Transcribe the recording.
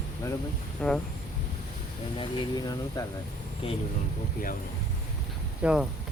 બરોબર. હા. એ નારિયેળીના ઉતાર, કેરીનો ટોપી આવનો. જો.